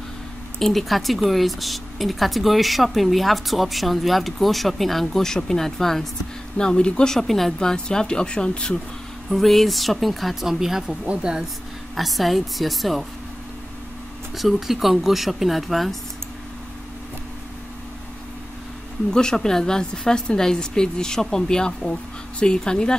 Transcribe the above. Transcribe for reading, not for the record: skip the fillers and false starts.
In the category shopping, we have two options. We have the Go Shopping and Go Shopping Advanced. Now with the Go Shopping Advanced, you have the option to raise shopping carts on behalf of others aside yourself. So we click on Go Shopping Advanced. Go Shopping Advanced, the first thing that is displayed is shop on behalf of. So you can either